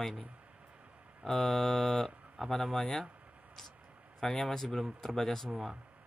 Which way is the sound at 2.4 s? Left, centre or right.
Centre.